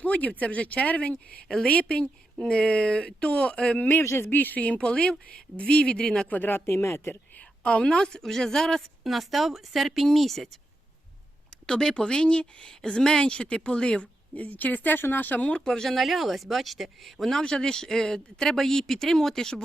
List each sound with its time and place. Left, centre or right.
0.0 s speech: left
4.0 s speech: left
4.3 s speech: left
4.6 s speech: left
6.3 s speech: left
6.7 s speech: left
7.6 s speech: left
9.0 s speech: centre
11.6 s speech: centre; by 15.4 s left
15.4 s speech: left; by 17.4 s centre
17.4 s speech: centre